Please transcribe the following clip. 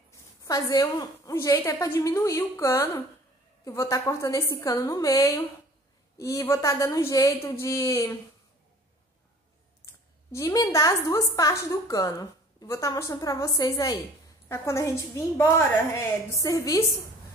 Fazer um jeito aí pra diminuir o cano. Eu vou tá cortando esse cano no meio e vou tá dando um jeito de emendar as duas partes do cano. Eu vou tá mostrando pra vocês aí. Pra quando a gente vir embora do serviço,